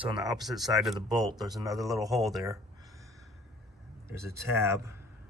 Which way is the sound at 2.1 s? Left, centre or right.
Centre.